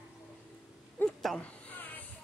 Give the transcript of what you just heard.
Então.